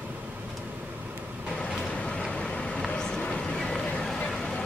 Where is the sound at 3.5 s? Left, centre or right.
Centre.